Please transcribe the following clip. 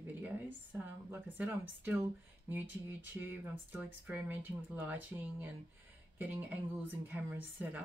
Videos. Like I said, I'm still new to YouTube. I'm still experimenting with lighting and getting angles and cameras set up.